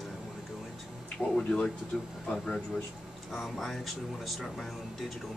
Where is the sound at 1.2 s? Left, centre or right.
Left.